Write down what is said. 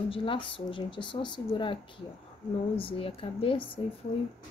De laçou, gente, é só segurar aqui, ó. Não usei a cabeça e foi.